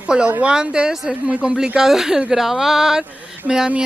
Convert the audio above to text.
Con los guantes es muy complicado el grabar, me da miedo.